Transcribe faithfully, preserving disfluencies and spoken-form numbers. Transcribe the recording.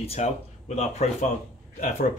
Detail with our profile uh, for a